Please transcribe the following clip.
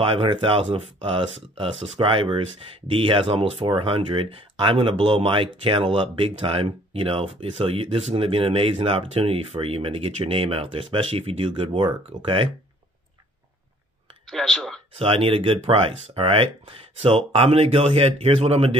500,000 subscribers. D has almost 400. I'm going to blow my channel up big time, you know. So this is going to be an amazing opportunity for you, man, to get your name out there, especially if you do good work, okay? Yeah, sure. So I need a good price, all right? So I'm going to go ahead. Here's what I'm going to